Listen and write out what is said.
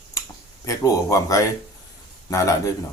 แพ็คโลพร้อมขายหน้าร้านเลยพี่น้อง